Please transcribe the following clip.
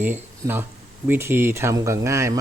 เนาะ วิธีทำก็ง่าย